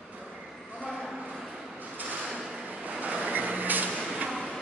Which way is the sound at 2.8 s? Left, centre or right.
Right.